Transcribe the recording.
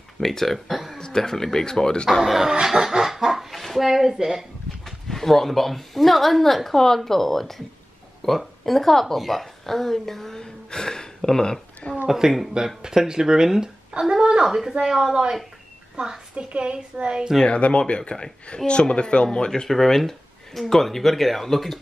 Me too. There's definitely big spiders down there. Where is it? Right on the bottom. Not on that cardboard. What? In the cardboard box? Oh no. I know. Oh. I think they're potentially ruined. And they might not, because they are plasticky, so they... Yeah, they might be okay. Yeah. Some of the film might just be ruined. Go on then, you've got to get it out. Look, it's